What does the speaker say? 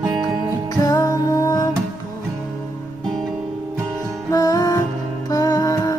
Kung ikaw mo ampo.